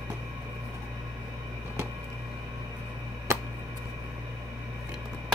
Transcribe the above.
(no speech)